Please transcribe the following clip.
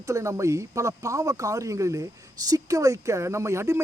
நம்மை பல பாவ காரியங்களிலே சிக்க வைக்க நம்மை அடிமை.